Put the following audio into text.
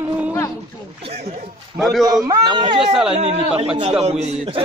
Na motu esala nini, papa? Tika boye.